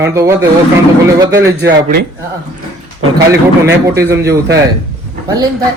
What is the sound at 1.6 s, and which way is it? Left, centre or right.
Speech, right.